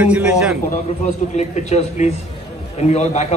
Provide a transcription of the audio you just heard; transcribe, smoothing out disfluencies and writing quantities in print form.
Photographers to click pictures, please. Can we all back up?